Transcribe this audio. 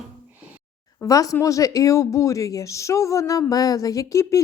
Вас, може, і обурює, що вона меле, які